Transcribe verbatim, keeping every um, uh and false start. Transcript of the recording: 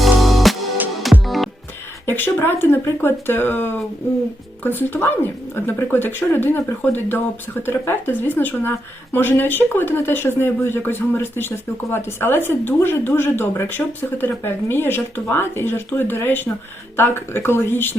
Якщо брати, наприклад, е, у консультуванні, от, наприклад, якщо людина приходить до психотерапевта, звісно ж, вона може не очікувати на те, що з нею будуть якось гумористично спілкуватись, але це дуже-дуже добре, якщо психотерапевт вміє жартувати і жартує доречно, так екологічно.